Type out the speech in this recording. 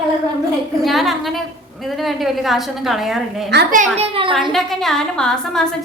ഞാൻ അങ്ങനെ ഇതിനു വേണ്ടി വലിയ കാശൊന്നും കളയാറില്ല. അപ്പൊ എന്റെ പണ്ടൊക്കെ ഞാൻ മാസം മാസം.